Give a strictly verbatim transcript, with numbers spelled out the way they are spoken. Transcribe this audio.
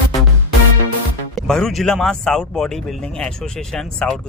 Bharuch જિલ્લામાં South Body Building Association South.